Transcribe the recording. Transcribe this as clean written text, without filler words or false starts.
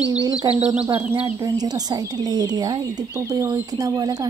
ടിവിയിൽ കണ്ടു എന്ന് പറഞ്ഞ അഡ്വഞ്ചറസ് ആയിട്ടുള്ള ഏരിയ ഇതിപ്പോൾ ഉപയോഗിക്കുന്ന പോലെ.